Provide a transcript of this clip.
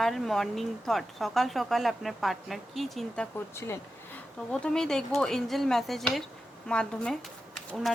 Morning thought, সকাল সকাল আপনার পার্টনার কি চিন্তা করছিলেন। তো প্রথমেই দেখব এঞ্জেল মেসেজের মাধ্যমে ওনার।